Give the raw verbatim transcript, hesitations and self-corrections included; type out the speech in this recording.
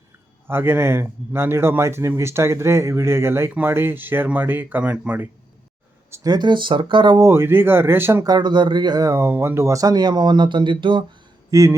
ಹಾಗೆಯೇ ನಾನು ನೀಡೋ ಮಾಹಿತಿ ನಿಮ್ಗೆ ಇಷ್ಟ ಆಗಿದ್ದರೆ ಈ ವಿಡಿಯೋಗೆ ಲೈಕ್ ಮಾಡಿ, ಶೇರ್ ಮಾಡಿ, ಕಮೆಂಟ್ ಮಾಡಿ. ಸ್ನೇಹಿತರೆ, ಸರ್ಕಾರವು ಇದೀಗ ರೇಷನ್ ಕಾರ್ಡುದಾರರಿಗೆ ಒಂದು ಹೊಸ ನಿಯಮವನ್ನು ತಂದಿದ್ದು, ಈ.